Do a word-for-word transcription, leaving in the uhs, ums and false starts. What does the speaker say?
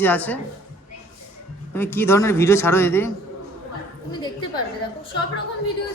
আছে। তুমি কি ধরনের ভিডিও ছাড়ো দিদি? তুমি দেখতে পারবে, দেখো সব রকম ভিডিও।